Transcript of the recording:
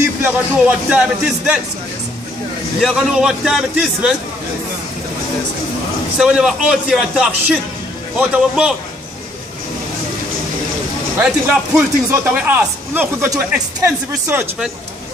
People are gonna know what time it is then. You're gonna know what time it is, man. So we never out here and talk shit out of our mouth. I think we have pull things out of our ass. Look, we go through extensive research, man.